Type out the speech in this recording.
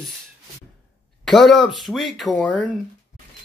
Cut up sweet corn.